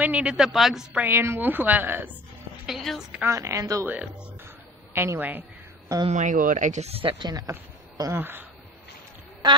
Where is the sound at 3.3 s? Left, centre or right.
Right.